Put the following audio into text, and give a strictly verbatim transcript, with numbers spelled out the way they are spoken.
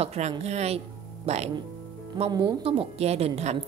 Thật rằng hai bạn mong muốn có một gia đình hạnh.